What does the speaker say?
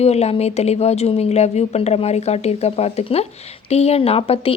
எல்லாமே தெளிவாக ஜூமிங்கில் வியூ பண்ணுற மாதிரி காட்டியிருக்க பார்த்துக்குங்க. TN 40.